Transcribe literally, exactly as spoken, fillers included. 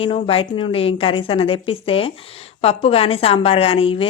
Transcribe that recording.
నేను బయట నుండి ఏం కర్రీస్ అన్న తెప్పిస్తే పప్పు కానీ సాంబార్ కానీ ఇవే.